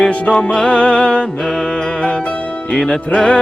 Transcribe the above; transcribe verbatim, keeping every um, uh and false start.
До мене, і не треба.